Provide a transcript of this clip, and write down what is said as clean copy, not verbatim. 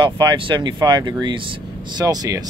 About 575 degrees Celsius.